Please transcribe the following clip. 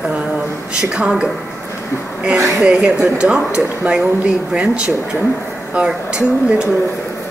Chicago. And they have adopted my only grandchildren are two little